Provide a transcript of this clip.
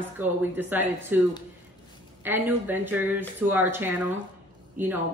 We decided to add new ventures to our channel. You know,